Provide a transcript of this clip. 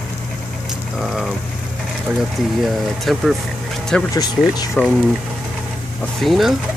I got the temperature switch from Aphina.